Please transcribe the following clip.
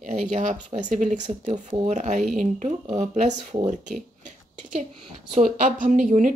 या आप इसको ऐसे भी लिख सकते हो 4i into plus 4k, ठीक है। सो अब हमने यूनिट।